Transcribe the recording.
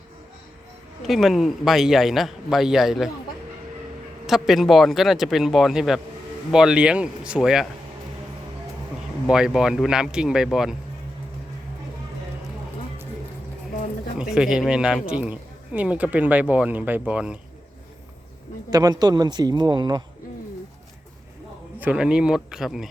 ที่มันใบใหญ่นะใบใหญ่เลย ถ้าเป็นบอนก็น่าจะเป็นบอนที่แบบบอนเลี้ยงสวยอะ่ะ บอยบอนดูน้ำกิ่งใบบอน บอลมันต้อง นี่เคยเห็นไหมน้ำกิ่ง นี่มันก็เป็นใบบอนนี่ใบบอนนี่ แต่มันต้นมันสีม่วงเนาะ อืม ส่วนอันนี้มดครับนี่